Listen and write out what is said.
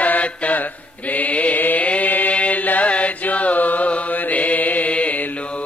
રે લજો રે.